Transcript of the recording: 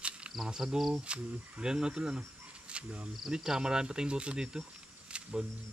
Mga sago. Ganun na tol ano. Dami. Hindi, tsaka marami pa tayong luto dito. Bag.